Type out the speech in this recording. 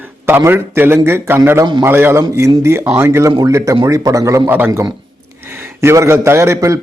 தமிழ், தெலுங்கு, கன்னடம், மலையாளம், இந்தி, ஆங்கிலம் உள்ளிட்ட மொழி படங்களும் அடங்கும். இவர்கள் தயாரிப்பில்.